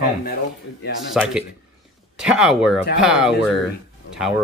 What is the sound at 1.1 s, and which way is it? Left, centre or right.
Speech, centre.